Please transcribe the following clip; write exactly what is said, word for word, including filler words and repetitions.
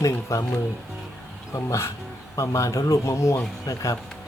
หนึ่งฝ่ามือ ประมาณประมาณเท่าลูกมะม่วงนะครับ